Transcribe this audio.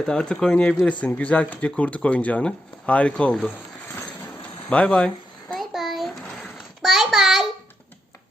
Artık oynayabilirsin. Güzelce kurduk oyuncağını. Harika oldu. Bay bay. Bye bye. Bye bye.